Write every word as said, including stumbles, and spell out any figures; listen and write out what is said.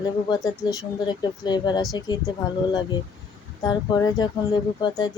লেবু পাতা দিলে সুন্দর একটা ফ্লেভার আসে, খেতে ভালো লাগে। তারপরে যখন লেবু পাতা।